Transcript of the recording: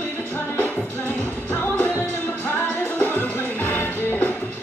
Even trying to explain how I'm feeling and my pride is the one to blame. Yeah.